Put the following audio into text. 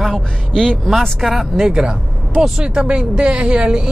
E máscara negra. Possui também DRL.